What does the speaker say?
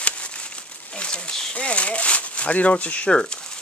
It's a shirt. How do you know it's a shirt?